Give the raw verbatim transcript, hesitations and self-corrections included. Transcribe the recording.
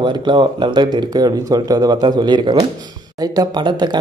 ஒர்க்லாம் நடந்துகிட்டு இருக்குது அப்படின்னு சொல்லிட்டு வந்து பார்த்தா சொல்லியிருக்காங்க. லைட்டாக படத்தை.